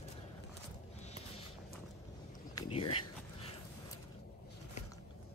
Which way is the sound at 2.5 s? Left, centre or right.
Centre.